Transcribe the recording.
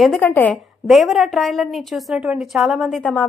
ఎందుకంటే దేవర ట్రైలర్ని చూసినటువంటి చాలా మంది తమ